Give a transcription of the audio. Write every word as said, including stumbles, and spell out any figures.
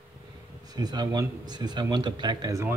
Since I want, since I want the black that's on.